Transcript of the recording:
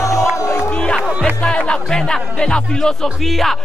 Yo ando en guía, esta es la pena de la filosofía.